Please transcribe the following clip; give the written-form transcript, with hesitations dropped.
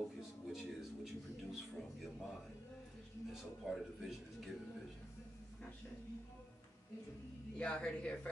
Focus, which is what you produce from your mind. And so part of the vision is giving vision. Gotcha. Y'all heard it here first.